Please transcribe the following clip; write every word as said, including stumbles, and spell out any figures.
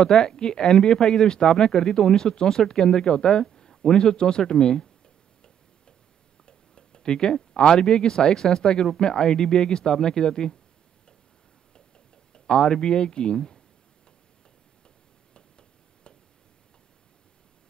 होता है कि एनबीएफआई की जब स्थापना कर दी तो उन्नीस सौ चौंसठ के अंदर क्या होता है, उन्नीस सौ चौंसठ में, ठीक है, आरबीआई की सहायक संस्था के रूप में आईडीबीआई की स्थापना की जाती है। आरबीआई की।